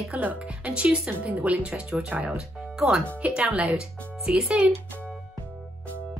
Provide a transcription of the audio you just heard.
Take a look and choose something that will interest your child. Go on, hit download. See you soon.